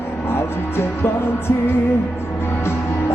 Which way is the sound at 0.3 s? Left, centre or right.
Left.